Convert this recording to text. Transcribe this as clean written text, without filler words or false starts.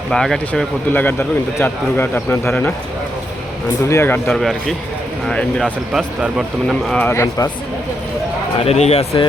বাঘাঘাট হিসেবে ফতুল্লা ঘাট ধরবে, কিন্তু চাঁদপুর ঘাট আপনার ধরে না, ধুলিয়া ঘাট ধরবে আর কি। এমবি রাসেল পাস, তার বর্তমান নাম আজান পাস। আর এদিকে আছে